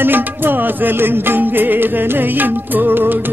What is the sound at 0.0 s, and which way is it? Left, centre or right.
Music, right.